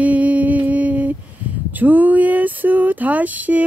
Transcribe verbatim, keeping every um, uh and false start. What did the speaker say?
주 예수 다시.